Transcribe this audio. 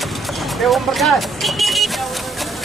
Om Prakash.